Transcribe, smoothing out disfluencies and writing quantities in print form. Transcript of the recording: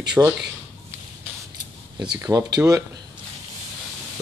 Truck. As you come up to it,